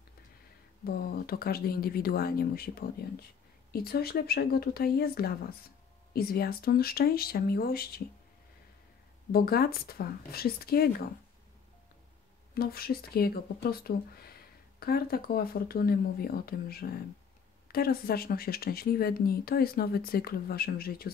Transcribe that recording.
bo to każdy indywidualnie musi podjąć. I coś lepszego tutaj jest dla Was. I zwiastun szczęścia, miłości, bogactwa, wszystkiego. No wszystkiego. Po prostu karta Koła Fortuny mówi o tym, że teraz zaczną się szczęśliwe dni, to jest nowy cykl w Waszym życiu.